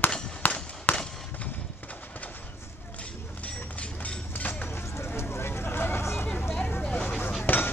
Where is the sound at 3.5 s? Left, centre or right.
Left.